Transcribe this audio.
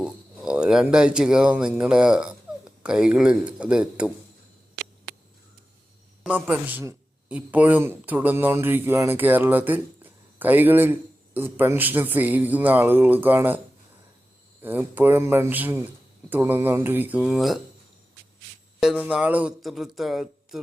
രണ്ടാഴ്ചക്കകം നിങ്ങളുടെ കൈകളിൽ അത് എത്തും. പെൻഷൻ ഇപ്പോഴും തുടർന്നുകൊണ്ടിരിക്കുകയാണ്. കേരളത്തിൽ കൈകളിൽ പെൻഷൻ സ്വീകരിക്കുന്ന ആളുകൾക്കാണ് ഇപ്പോഴും പെൻഷൻ തുടർന്നുകൊണ്ടിരിക്കുന്നത്. നാളെ ഉത്തര.